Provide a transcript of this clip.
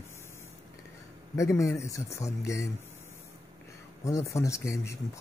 Mega Man is a fun game. One of the funnest games you can play.